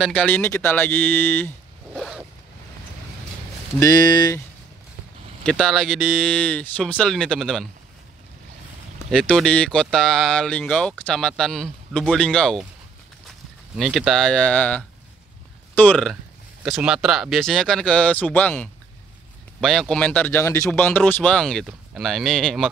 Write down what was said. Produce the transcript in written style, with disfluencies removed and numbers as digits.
Dan kali ini kita lagi di Sumsel ini teman-teman. Itu di Kota Linggau, Kecamatan Lubuk Linggau. Ini kita ya, tur ke Sumatera. Biasanya kan ke Subang. Banyak komentar jangan di Subang terus bang gitu. Nah ini.